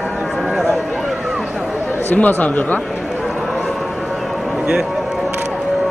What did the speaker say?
Cinema song చూడరా.